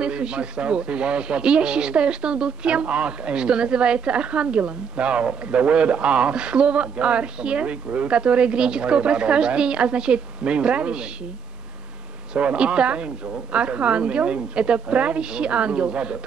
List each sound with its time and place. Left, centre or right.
0.0 s speech: centre
12.4 s speech: right